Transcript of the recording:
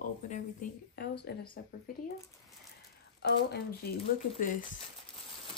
Open everything else in a separate video. OMG, look at this.